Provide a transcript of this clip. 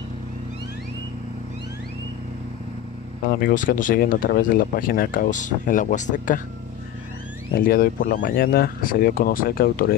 Amigos que nos siguen a través de la página Caos en la Huasteca. El día de hoy por la mañana se dio a conocer que autoridades